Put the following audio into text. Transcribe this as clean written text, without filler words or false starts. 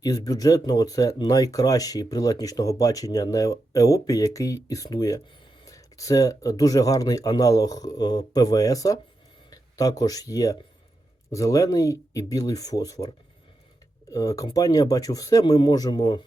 Із бюджетного це найкращий прилад нічного бачення на ЕОПі, який існує. Це дуже гарний аналог ПВС. Також є зелений і білий фосфор. Компанія "Бачу все", ми можемо.